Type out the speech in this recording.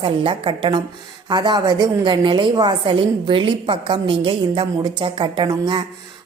கட்டணும். அதாவது உங்கள் நிலைவாசலின் வெளிப்பக்கம் நீங்கள் இந்த முடிச்சை கட்டணுங்க.